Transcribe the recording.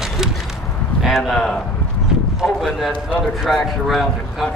And hoping that other tracks around the country.